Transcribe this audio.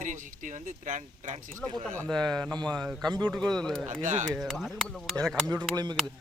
360 வந்து டிரான்சிஸ்டர். அந்த நம்ம கம்ப்யூட்டருக்கு இதுக்கு ஏதாவது கம்ப்யூட்டருக்குள்ளேயும் இருக்குது.